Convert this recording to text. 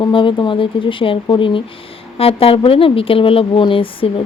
ওরকমভাবে তোমাদের কিছু শেয়ার করিনি। আর তারপরে না বিকেলবেলা বোন এসেছিলো।